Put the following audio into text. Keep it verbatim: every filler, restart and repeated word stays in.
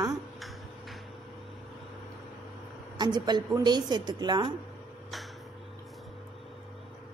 அஞ்சு பல் பூண்டையும் சேர்த்துக்கலாம்.